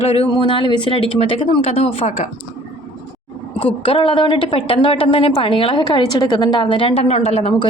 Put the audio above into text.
ഒരു 3-4 വിസിലടിക്കുമ്പോഴത്തേക്ക് നമുക്കത് ഓഫാക്കാം. കുക്കർ ഉള്ളത് കൊണ്ടിട്ട് പെട്ടെന്ന് പെട്ടെന്ന് തന്നെ പണികളൊക്കെ കഴിച്ചെടുക്കുന്നുണ്ടായിരുന്നു. രണ്ടെണ്ണം ഉണ്ടല്ലോ നമുക്ക്.